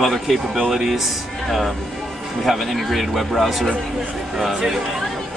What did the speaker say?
Other capabilities. We have an integrated web browser.